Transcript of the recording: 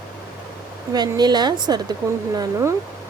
ఇవన్నీ ఇలా సర్దుకుంటున్నాను.